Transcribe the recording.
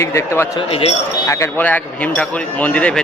দেখতে পাচ্ছ এই যে একের পর এক ভীম ঠাকুর মন্দিরের।